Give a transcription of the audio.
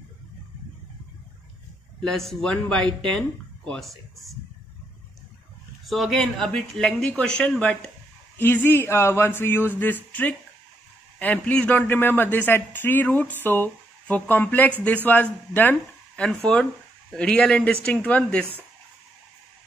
plus 1 by 10 cos x. So again a bit lengthy question, but easy once we use this trick. And please don't remember this had three roots, so for complex this was done, and for real and distinct one this.